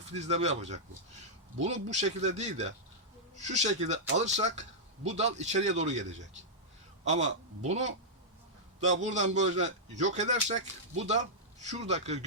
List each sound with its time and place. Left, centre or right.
0.1 s speech: centre
1.6 s speech: centre